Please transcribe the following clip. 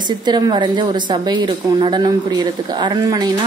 சித்திரம் வரைஞ்ச ஒரு சபை இருக்கும் நடனம் புரியறதுக்கு. அரண்மனைனா